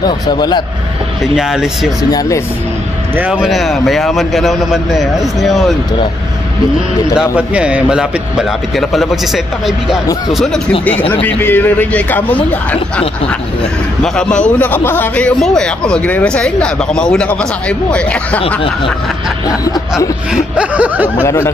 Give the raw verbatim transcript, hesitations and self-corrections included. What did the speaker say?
No, sa balat. Senyales yun. Senyales. Kaya mo na, mayaman ka na naman na eh. Ayos na yun. Ito na. Dito Mm, dapat nga eh, malapit, malapit ka na pala magsiseta, kaibigan. Susunod, hindi ka na bibili rin yung ikama mo yan. Baka mauna ka pa sa akin umuwi. Ako magre-resign na. Baka mauna ka pa sa akin umuwi. Magano na.